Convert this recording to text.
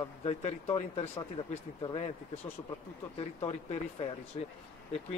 Dai territori interessati da questi interventi, che sono soprattutto territori periferici e quindi.